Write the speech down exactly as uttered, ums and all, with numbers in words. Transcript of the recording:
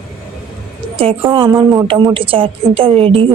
দেখো, আমার মোটামুটি চাটনিটা রেডি।